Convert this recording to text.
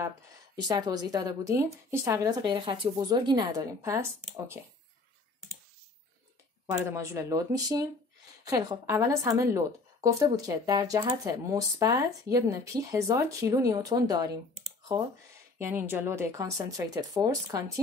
قبل بیشتر توضیح داده بودیم، هیچ تغییرات غیر خطی و بزرگی نداریم. پس okay، وارد ماژول load می‌شیم. خیلی خب، اول از همه load گفته بود که در جهت مثبت یه دونه P 1000 کیلو نیوتن داریم. خب، یعنی اینجا load concentrated force.